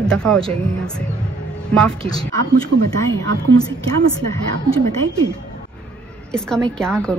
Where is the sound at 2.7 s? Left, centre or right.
Right.